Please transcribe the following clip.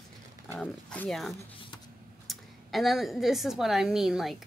Yeah. And then this is what I mean, like,